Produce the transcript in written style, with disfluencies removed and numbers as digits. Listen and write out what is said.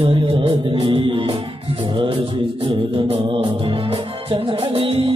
Kadli car ji cuda nabin. Çend.